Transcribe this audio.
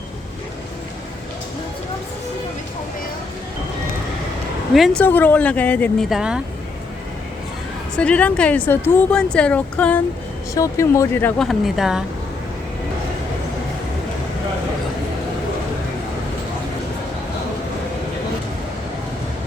왼쪽으로 올라가야 됩니다. 스리랑카에서 두 번째로 큰 쇼핑몰이라고 합니다.